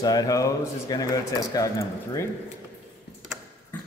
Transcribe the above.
Side hose is going to go to test cog number 3.